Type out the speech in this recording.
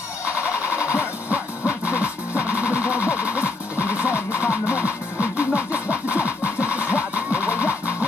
Burn, burn, burn to finish. Tell me, do you really wanna roll with this? The heat is on, it's time to move. So you know just what to do. Take this ride, no way out.